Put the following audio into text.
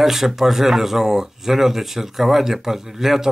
Дальше по Железову, зеленое черенкование, летом.